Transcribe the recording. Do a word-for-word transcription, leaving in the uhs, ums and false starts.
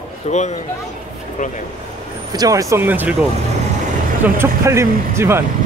그거는 그러네요. 부정할 수 없는 즐거움. 좀 쪽팔리지만.